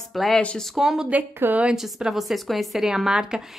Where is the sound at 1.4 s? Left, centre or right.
Right.